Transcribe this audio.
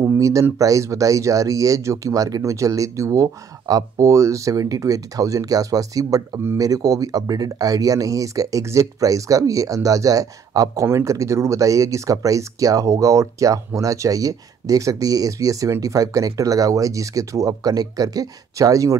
उम्मीदन price बताई जा रही है जो कि मार्केट में चल रही थी वो आपको 70 to 80,000 के आसपास थी, बट मेरे को अभी अपडेटेड आइडिया नहीं है इसका एग्जैक्ट प्राइस का, ये अंदाज़ा है। आप कमेंट करके ज़रूर बताइएगा कि इसका प्राइस क्या होगा और क्या होना चाहिए। देख सकते हैं ये SPS 75 connector लगा हुआ है जिसके थ्रू आप कनेक्ट करके चार्जिंग और